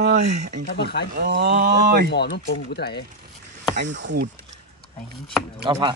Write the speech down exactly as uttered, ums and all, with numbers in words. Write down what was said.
Anh khụt. Ôi. Mò nó bùng của thầy. Anh khụt. Anh không chịu. Có phải.